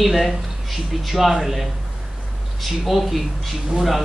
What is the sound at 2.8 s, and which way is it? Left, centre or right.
Speech, centre.